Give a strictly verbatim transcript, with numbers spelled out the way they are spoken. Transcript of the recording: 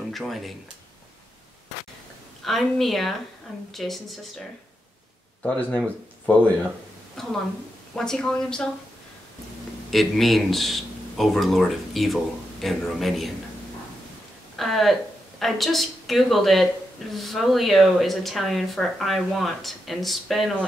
From joining. I'm Mia. I'm Jason's sister. Thought his name was Folio. Hold on. What's he calling himself? It means Overlord of Evil in Romanian. Uh, I just Googled it. Voglio is Italian for I want, and Spinel.